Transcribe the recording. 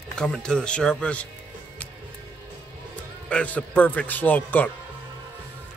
Coming to the surface. It's the perfect slow cook.